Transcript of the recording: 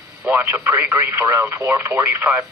Watch a pre-grief around 4:45.